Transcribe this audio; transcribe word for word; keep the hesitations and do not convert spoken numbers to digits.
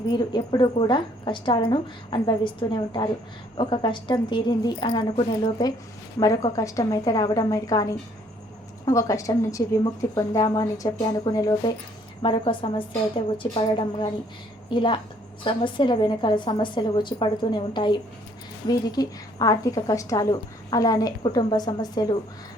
వీరు ఎప్పుడూ కూడా కష్టాలను అనుభవిస్తూనే ఉంటారు. ఒక కష్టం తీరింది అని అనుకునే లోపే మరొక కష్టం అయితే రావడం అయితే కానీ, ఒక కష్టం నుంచి విముక్తి పొందాము అని చెప్పి అనుకునే లోపే మరొక సమస్య అయితే వచ్చి పడడం కానీ, ఇలా సమస్యల వెనకాల సమస్యలు వచ్చి పడుతూనే ఉంటాయి. వీరికి ఆర్థిక కష్టాలు, అలానే కుటుంబ సమస్యలు.